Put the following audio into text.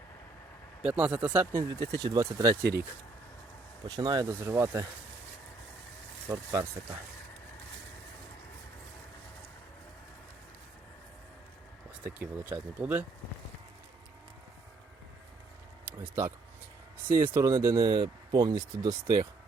15 серпня 2023 рік. Починає дозрівати сорт персика. Ось такі величезні плоди. Ось так. З цієї сторони, де не повністю достиг,